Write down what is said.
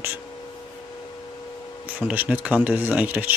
Von der Schnittkante ist es eigentlich recht